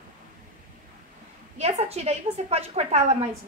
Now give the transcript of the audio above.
E essa tira aí você pode cortar ela mais